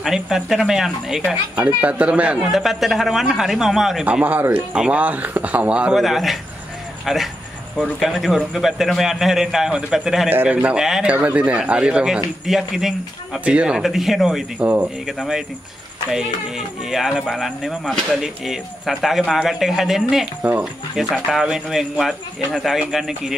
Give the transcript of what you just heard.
අනිත් පැත්තටම යන්න. ඒක අනිත් පැත්තටම යන්න. හොඳ පැත්තට හරවන්න හරිම අමාරුයි. අමාරුයි. අමාරුයි. මොකද අර හොරු කැමති හොරුන්ගේ පැත්තටම යන්න හැරෙන්න ආයේ හොඳ පැත්තට හැරෙන්න කැමති නෑනේ. කැමති නෑ. හරියටම ඒ වගේ සිද්ධියක් ඉතින් අපේ දැනට තියෙනවා ඉතින්. ඒක තමයි ඉතින්. දැන් ඒ එයාලා බලන්නෙම මස්වලි ඒ සතාගේ මාකට් එක හැදෙන්නේ. ඔව්. ඒ සතා වෙනුවෙන්වත් ඒ සතාගෙන් ගන්න කිරි.